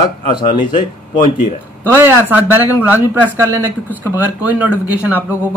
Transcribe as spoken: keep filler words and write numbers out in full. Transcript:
आसानी से पहुंचती रहे। तो यार साथ बेल आइकन को लाजमी प्रेस कर लेना, क्योंकि उसके बगैर कोई नोटिफिकेशन आप लोगों को।